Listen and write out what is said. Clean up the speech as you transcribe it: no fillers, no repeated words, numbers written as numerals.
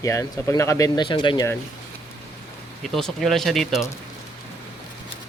Yan. So pag nakabend na siyang ganyan, itusok nyo lang siya dito.